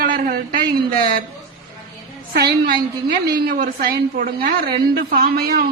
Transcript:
இந்த சைன் வாங்கிக்கிங்க. நீங்க ஒரு சைன் போடுங்க. ரெண்டு ஃபார்மையும்.